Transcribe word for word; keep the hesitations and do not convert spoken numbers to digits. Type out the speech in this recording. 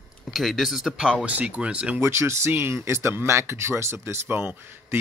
Okay, this is the power sequence, and what you're seeing is the M A C address of this phone. The